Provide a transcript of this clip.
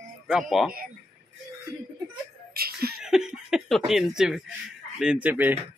Apa? Lincip. Lincip e.